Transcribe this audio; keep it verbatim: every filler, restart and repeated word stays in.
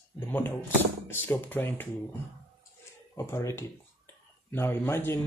The motor will stop trying to operate it. Now imagine.